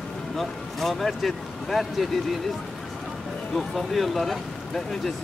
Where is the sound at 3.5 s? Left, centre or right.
Centre.